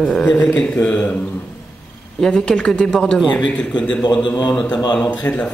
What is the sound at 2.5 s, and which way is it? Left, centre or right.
Speech, centre.